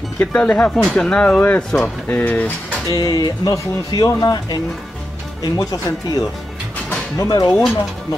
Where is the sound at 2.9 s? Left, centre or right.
Left.